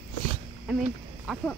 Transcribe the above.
I mean, I put